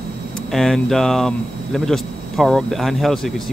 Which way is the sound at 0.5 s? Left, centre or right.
Centre.